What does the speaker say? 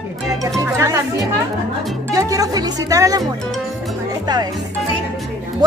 Mira qué rico. Acá también. Yo quiero felicitar a la Moni esta vez. ¿Sí?